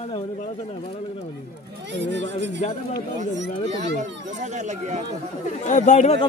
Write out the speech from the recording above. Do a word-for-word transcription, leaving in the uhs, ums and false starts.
होने बड़ा सा ना बड़ा लगना होने अभी ज्यादा बड़ा तो ए बैठवा।